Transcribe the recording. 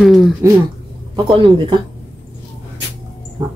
Pako anong di ka?